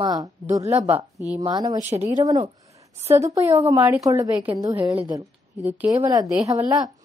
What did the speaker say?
ದುರ್ಲಭ. ಈ ಮಾನವ ಶರೀರವನ್ನು ಸದುಪಯೋಗ ಮಾಡಿಕೊಳ್ಳಬೇಕೆಂದು ಹೇಳಿದರು. ಇದು ಕೇವಲ ದೇಹವಲ್ಲ.